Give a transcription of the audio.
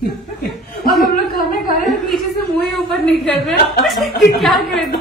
और हम लोग खाना खा रहे हैं, पीछे से मुंह ही ऊपर नहीं कर रहे। क्या कर।